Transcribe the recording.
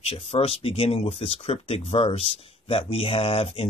First, beginning with this cryptic verse that we have in